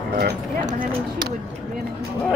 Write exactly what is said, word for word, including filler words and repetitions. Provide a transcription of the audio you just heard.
Yeah, but I mean, she would.